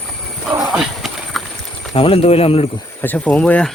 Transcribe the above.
നമ്മളെന്ത് പോയാലും നമ്മളെടുക്കും. പക്ഷെ ഫോൺ പോയാൽ.